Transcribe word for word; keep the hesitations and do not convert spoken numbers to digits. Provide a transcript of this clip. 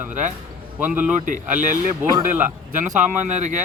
ಅಂದರೆ ಒಂದು ಲೂಟಿ. ಅಲ್ಲಿ ಎಲ್ಲಿ ಬೋರ್ಡ್ ಇಲ್ಲ ಜನಸಾಮಾನ್ಯರಿಗೆ.